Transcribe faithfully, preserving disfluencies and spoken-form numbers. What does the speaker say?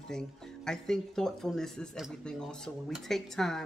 I think thoughtfulness is everything also. When we take time.